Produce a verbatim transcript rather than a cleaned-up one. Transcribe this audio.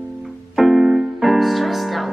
Stressed out.